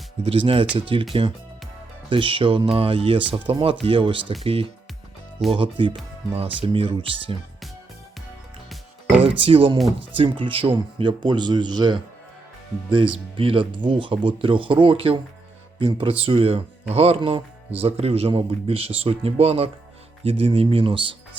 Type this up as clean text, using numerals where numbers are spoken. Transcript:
Відрізняється тільки те, що на YES Автомат є ось такий логотип на самій ручці. Але в цілому цим ключом я пользуюсь вже десь біля 2 або 3 років. Він працює гарно, закрив вже, мабуть, більше сотні банок. Єдиний мінус.